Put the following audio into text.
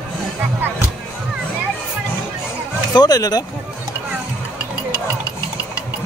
Soda ഇല്ലടാ.